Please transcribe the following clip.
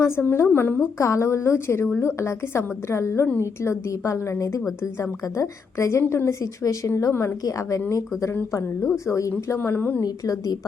మాసంలో మనము కాలువలు, చెరువులు అలాగే సముద్రాల్లో నీటిలో దీపాలను అనేది వదులుతాం కదా. ప్రజెంట్ ఉన్న సిచ్యువేషన్లో మనకి అవన్నీ కుదరని పనులు. సో ఇంట్లో మనము నీటిలో దీపాలు.